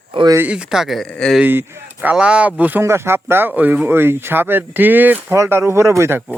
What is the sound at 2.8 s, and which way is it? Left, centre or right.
Speech, right.